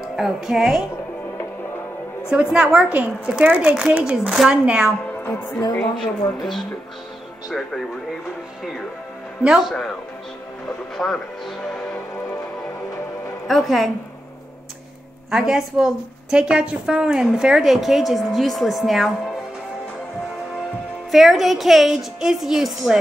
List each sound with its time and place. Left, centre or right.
0.0 s speech: centre
2.3 s speech: centre
5.8 s a woman's voice: centre
9.4 s speech: centre
11.0 s a woman's voice: centre
13.5 s a woman's voice: centre
15.3 s a woman's voice: centre
21.1 s a woman's voice: centre